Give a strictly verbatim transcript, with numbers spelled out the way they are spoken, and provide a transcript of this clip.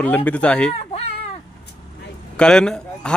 प्रलंबितच आहे, कारण हा.